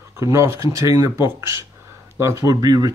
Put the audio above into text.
could not contain the books that would be